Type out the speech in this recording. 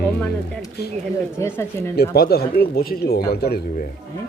5만 원짜리 두 개 했는데. 제사 지내는 예, 바닥 한번 읽어보시지, 5만짜리도 왜.